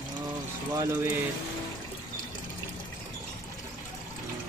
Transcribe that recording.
Oh, swallow it.